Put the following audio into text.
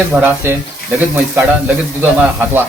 लगेच भरा शेण, लगेच म्हैस काढा, लगेच दुधाला हात.